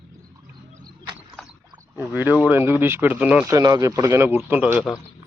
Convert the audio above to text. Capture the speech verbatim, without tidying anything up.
ఈ వీడియో కూడా ఎందుకు తీసి పెడుతున్నా అంటే నాకు ఎప్పటికైనా గుర్తుంటుంది కదా.